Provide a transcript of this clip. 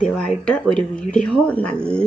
ആദ്യമായിട്ട് ഒരു വീഡിയോ നല്ല.